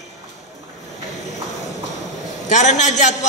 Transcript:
Karena jadwal.